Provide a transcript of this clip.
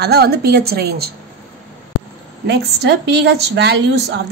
அதான் வந்து pH range. Next, pH values of.